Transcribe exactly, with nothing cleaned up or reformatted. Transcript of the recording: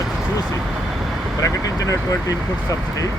చూసి ప్రకటించినటువంటి input subsidy.